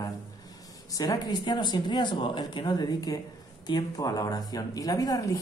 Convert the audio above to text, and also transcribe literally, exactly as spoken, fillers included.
Será cristiano sin riesgo el que no dedique tiempo a la oración. Y la vida religiosa.